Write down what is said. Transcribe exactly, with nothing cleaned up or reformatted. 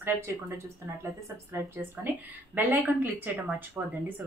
Subscribe చేయకుండా చూస్తున్నట్లయితే subscribe చేసుకొని bell icon click చేయడం మర్చిపోద్దండి. సో.